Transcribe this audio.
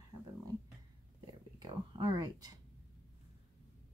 Heavenly. There we go. All right.